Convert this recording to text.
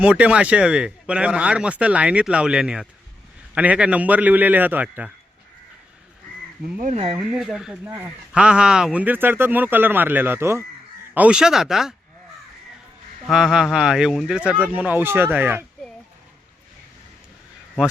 मोठे मासे हवे, पण हे माड मस्त लाईनीत लावल्याने आहात आणि हे काय नंबर लिहिलेले आहेत वाटतं. नंबर नाही, उंदीर चढतात ना. हा, उंदीर चढतात म्हणून कलर मारलेला तो. औषध आता. हा, हे उंदीर चढतात म्हणून औषध आहे या.